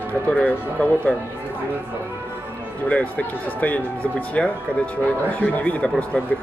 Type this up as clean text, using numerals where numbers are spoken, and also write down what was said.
Которые у кого-то являются таким состоянием забытья, когда человек ничего не видит, а просто отдыхает.